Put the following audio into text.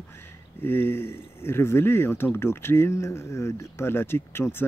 est révélée en tant que doctrine par l'article 35.